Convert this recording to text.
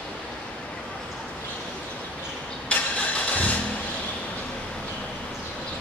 (no speech)